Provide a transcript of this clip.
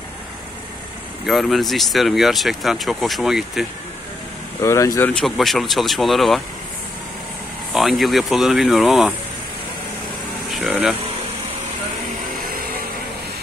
Görmenizi isterim. Gerçekten çok hoşuma gitti. Öğrencilerin çok başarılı çalışmaları var. Hangi yıl yapıldığını bilmiyorum ama şöyle.